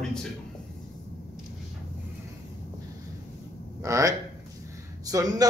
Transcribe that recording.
42. All right. So